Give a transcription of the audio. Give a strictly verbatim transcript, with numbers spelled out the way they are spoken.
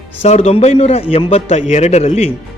ಸಾವಿರದ ಒಂಬೈನೂರ ಎಂಬತ್ತ ಎರಡರಲ್ಲಿ.